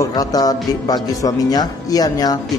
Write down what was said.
Berkata bagi suaminya, ianya.